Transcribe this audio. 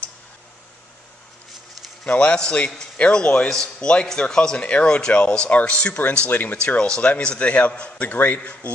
Now lastly, Airloys, like their cousin aerogels, are super insulating materials. So that means that they have the great